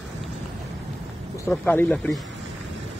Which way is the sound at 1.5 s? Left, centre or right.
Centre.